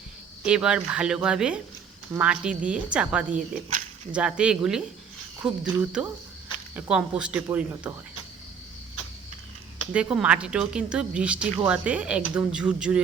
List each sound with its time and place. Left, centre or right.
0.4 s speech: centre
3.2 s speech: right
4.1 s speech: centre
9.9 s speech: centre